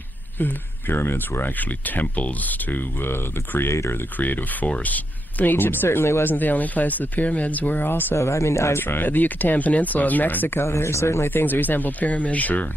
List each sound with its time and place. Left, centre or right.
0.4 s speech: left
4.2 s speech: left
6.2 s speech: left
8.2 s speech: left
8.8 s speech: left
10.6 s speech: left
11.2 s speech: left